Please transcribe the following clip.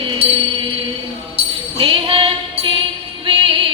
ദേഹത്തെ.